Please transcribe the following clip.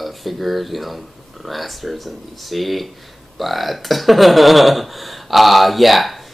Figures, you know, Masters and DC, but yeah.